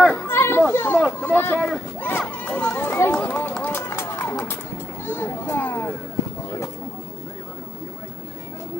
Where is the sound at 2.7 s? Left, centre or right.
Left.